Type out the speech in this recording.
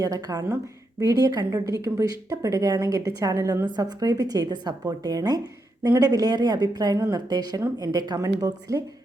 ചെയ്യാതെ കാണണം. വീഡിയോ കണ്ടുകൊണ്ടിരിക്കുമ്പോൾ ഇഷ്ടപ്പെടുകയാണെങ്കിൽ എന്റെ ചാനലൊന്ന് സബ്സ്ക്രൈബ് ചെയ്ത് സപ്പോർട്ട് ചെയ്യണേ. നിങ്ങളുടെ വിലയേറിയ അഭിപ്രായങ്ങളും നിർദ്ദേശങ്ങളും എന്റെ കമൻറ്റ് ബോക്സിൽ.